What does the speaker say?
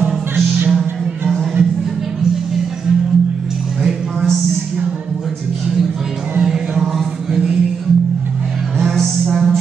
Shining light. I made my skin the wood to keep the light off me. And I stopped.